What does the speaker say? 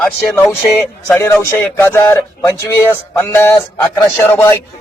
800, 900, 950, 1000, 25, 50, 1100 रुपये.